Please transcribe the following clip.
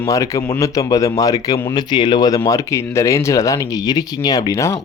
Mark, 350 mark, 370 mark இந்த ரேஞ்சில் தான் நீங்கள் இருக்கீங்க அப்படின்னா.